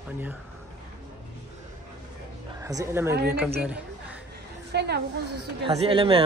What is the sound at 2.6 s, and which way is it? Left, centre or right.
Speech, centre.